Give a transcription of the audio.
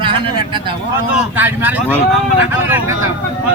বল।